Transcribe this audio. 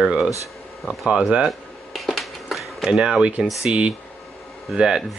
Servos. I'll pause that. And now we can see that